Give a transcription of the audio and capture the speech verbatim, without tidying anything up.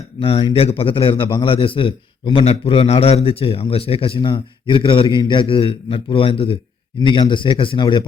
நான் இந்தியாவுக்கு பக்கத்தில் இருந்த பங்களாதேஷ் ரொம்ப நட்புறவு நாடாக இருந்துச்சு. அவங்க ஷேக் ஹசீனா இருக்கிற வரைக்கும் இந்தியாவுக்கு நட்புறவாக இருந்தது. இன்றைக்கி அந்த ஷேக் ஹசீனாவுடைய.